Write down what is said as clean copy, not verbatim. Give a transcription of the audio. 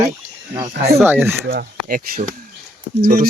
100। ছোট।